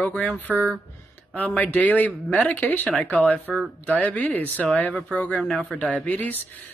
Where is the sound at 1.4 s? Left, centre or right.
Left.